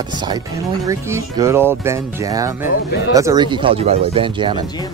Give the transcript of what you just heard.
The side paneling, Ricky? Good old Benjamin. That's what Ricky called you, by the way, Benjamin.